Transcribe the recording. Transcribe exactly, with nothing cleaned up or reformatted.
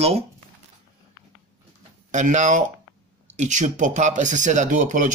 And now it should pop up. As I said, I do apologize.